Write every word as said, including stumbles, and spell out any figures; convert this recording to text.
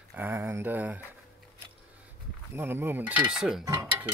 And uh, not a moment too soon, because